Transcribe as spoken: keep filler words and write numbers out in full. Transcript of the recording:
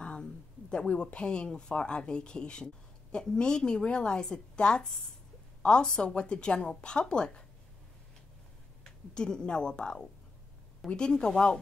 Um, that we were paying for our vacation. It made me realize that that's also what the general public didn't know about. We didn't go out.